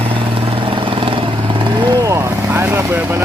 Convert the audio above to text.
โอ้ท้ายระเบิดมา